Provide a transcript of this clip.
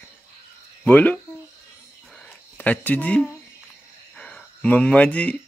बोलो चाचू जी, मम्मा जी।